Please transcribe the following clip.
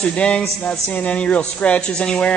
Or dings, not seeing any real scratches anywhere.